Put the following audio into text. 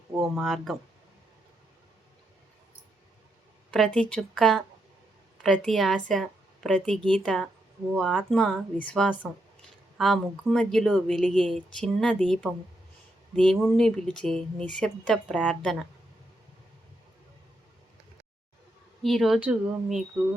ఓ మార్గం. ప్రతి చుక్క, ప్రతి ఆశ, ప్రతి గీత ఓ ఆత్మ విశ్వాసం. ఆ ముగ్గు మధ్యలో వెలిగే చిన్న దీపం దేవుణ్ణి పిలిచే నిశ్శబ్ద ప్రార్థన. ఈరోజు మీకు.